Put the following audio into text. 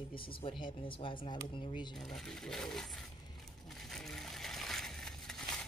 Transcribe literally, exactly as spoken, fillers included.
This is what happened. That's why it's not looking original like it was. Okay.